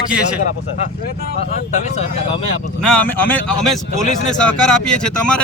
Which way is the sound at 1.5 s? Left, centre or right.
Left.